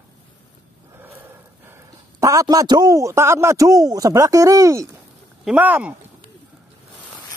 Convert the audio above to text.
Taat maju, sebelah kiri. Imam.